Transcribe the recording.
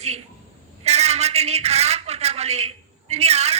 তারা আমাকে নিয়ে খারাপ কথা বলে, তুমি আর।